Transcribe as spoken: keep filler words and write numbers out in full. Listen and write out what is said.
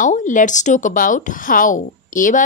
Now let's talk about how.